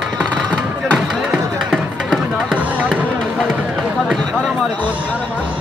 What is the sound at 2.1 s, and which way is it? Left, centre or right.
Music, centre.